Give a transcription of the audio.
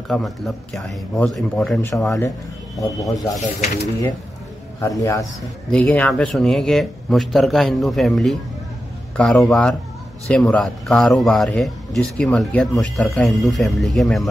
का मतलब क्या है? बहुत इंपॉर्टेंट सवाल है और बहुत ज़्यादा ज़रूरी है हर लिहाज से। देखिए यहाँ पे सुनिए कि मुश्तरका हिंदू फैमिली कारोबार से मुराद कारोबार है जिसकी मलकियत मुश्तरका हिंदू फैमिली के मेंबर।